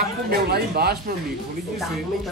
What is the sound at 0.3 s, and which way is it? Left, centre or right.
Speech, right.